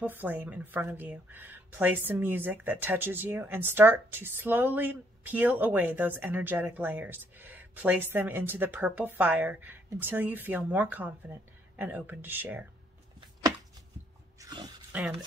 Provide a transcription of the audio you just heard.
Flame in front of you. Play some music that touches you and start to slowly peel away those energetic layers. Place them into the purple fire until you feel more confident and open to share. And